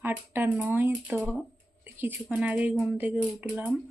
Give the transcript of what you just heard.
8টা 9, তো কিছুক্ষণ আগেই ঘুম থেকে উঠলাম।